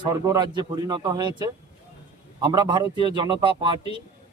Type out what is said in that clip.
স্বর্গরাজ্যে পরিণত হয়েছে। আমরা ভারতীয় জনতা পার্টি।